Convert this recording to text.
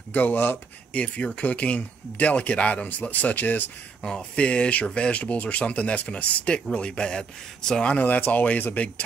go up if you're cooking delicate items such as fish or vegetables or something that's going to stick really bad. So I know that's always a big